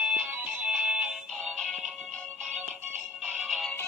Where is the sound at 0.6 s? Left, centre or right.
Centre.